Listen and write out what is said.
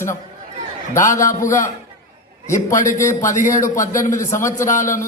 దాదాపుగా ఇప్పటికీ 17-18 సంవత్సరాల.